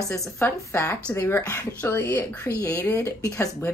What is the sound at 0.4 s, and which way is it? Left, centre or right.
Speech, left.